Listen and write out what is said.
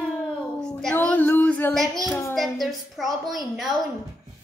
No lose That means that there's probably no.